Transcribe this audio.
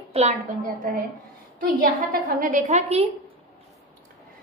Plant बन जाता है। तो यहाँ तक हमने देखा कि।